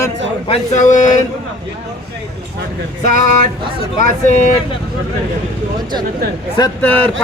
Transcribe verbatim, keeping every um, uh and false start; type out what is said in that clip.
पंचावन्न, साठ, पासष्ट, सत्तर.